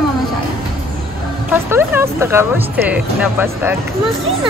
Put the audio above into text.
Փաստորեն աստղ է, ոչ թե նապաստակ։